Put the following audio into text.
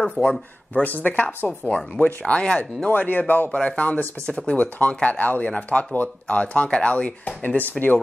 Form versus the capsule form, which I had no idea about, but I found this specifically with Tongkat Ali, and I've talked about Tongkat Ali in this video.